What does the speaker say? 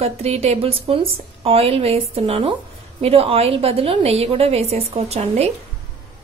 ఒక 3 table spoons oil వేస్తున్నాను. మీరు ఆయిల్ బదులు నెయ్యి కూడా వేసేసుకోవచ్చండి.